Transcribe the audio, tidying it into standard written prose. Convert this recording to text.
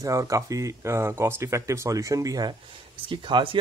है और काफ़ी cost effective solution भी है। इसकी खासियत।